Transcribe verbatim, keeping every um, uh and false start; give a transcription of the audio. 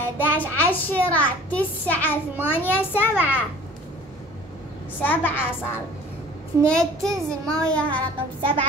أحد عشر، عشرة، تسعة، ثمانية، سبعة. سبعة صار. اثنين تنزل ما وياها رقم سبعة.